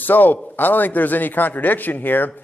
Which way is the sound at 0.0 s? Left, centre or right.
Left.